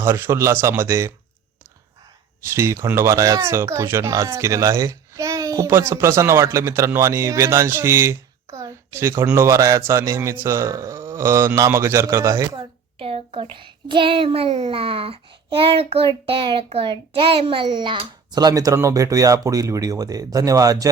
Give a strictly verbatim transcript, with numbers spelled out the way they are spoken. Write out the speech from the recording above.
हर्षोल्लासामध्ये श्री खंडोबारायाचं पूजन आज केलेलं आहे. खूपच प्रसन्न वाटलं मित्रांनो. आणि वेदांशी श्री खंडोबारायाचा नेहमीच अ, नामगजर करत आहे. जय मल्हार, येळकोट येळकोट जय मल्हार. चला मित्रांनो, भेटूया पुढील व्हिडिओमध्ये. धन्यवाद. जय.